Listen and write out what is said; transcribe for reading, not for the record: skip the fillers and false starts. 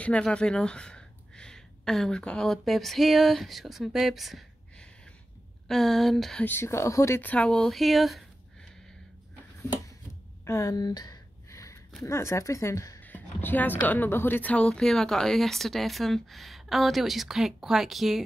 Can never have enough. And we've got all the bibs here. She's got some bibs. And she's got a hooded towel here. And I think that's everything. She has got another hooded towel up here I got her yesterday from Aldi, which is quite, quite cute.